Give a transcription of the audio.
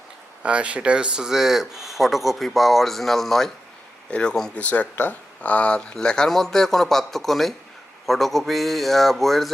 সেটা হচ্ছে যে ফটোকপি বা অরিজিনাল নয়, এরকম কিছু একটা। আর লেখার মধ্যে কোনো পার্থক্য নেই। ফটোকপি বইয়ের।